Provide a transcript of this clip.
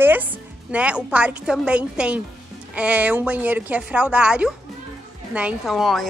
Né? O parque também tem um banheiro que é fraldário, né? Então, ó, é